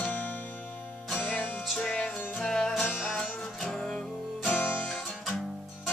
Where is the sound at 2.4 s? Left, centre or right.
Centre.